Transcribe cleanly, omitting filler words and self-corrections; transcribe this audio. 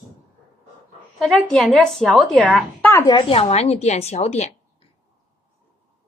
在这点点小点儿，大点儿点完你点小点。